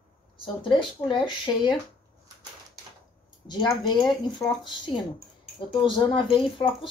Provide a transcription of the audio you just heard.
São 3 colheres cheias de aveia em flocos finos. Eu tô usando aveia em flocos